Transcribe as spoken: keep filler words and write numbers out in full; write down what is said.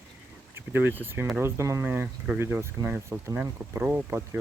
Хочу поділитися своїми роздумами про відео з каналу Салтаненко про патріотизм.